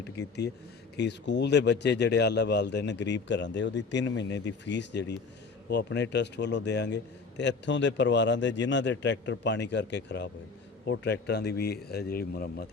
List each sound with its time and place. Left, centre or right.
0.2 s a man's voice: left